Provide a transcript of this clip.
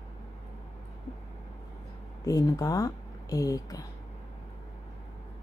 3 का 1।